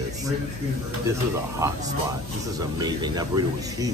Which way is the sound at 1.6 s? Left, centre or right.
Centre.